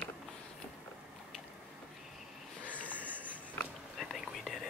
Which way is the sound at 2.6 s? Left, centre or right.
Right.